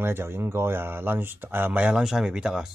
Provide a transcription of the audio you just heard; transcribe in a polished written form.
咧就應該啊 lunch 啊，唔係啊， lunch time 未必得啊。